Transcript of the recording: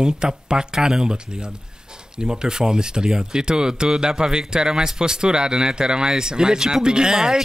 Conta pra caramba, tá ligado? Em uma performance, tá ligado? E tu dá pra ver que tu era mais posturado, né? Tu era mais. Ele é tipo o Big Mike.